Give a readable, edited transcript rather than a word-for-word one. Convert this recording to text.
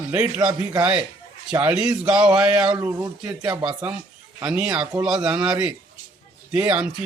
लई ट्रॅफिक आहे. 40 गाव आहे या रोडचे, त्या बासम आणि अकोला जाणारे ते आमची.